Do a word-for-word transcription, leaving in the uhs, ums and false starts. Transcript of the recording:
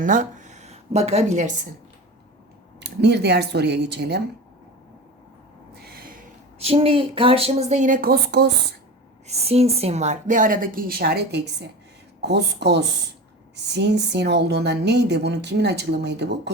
Bakabilirsin. Bir diğer soruya geçelim. Şimdi karşımızda yine kos kos sin sin var ve aradaki işaret eksi. Kos kos sin sin olduğunda neydi? Bunun kimin açılımıydı bu?